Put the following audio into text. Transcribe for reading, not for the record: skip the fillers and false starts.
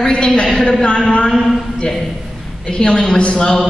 Everything that could have gone wrong did. The healing was slow.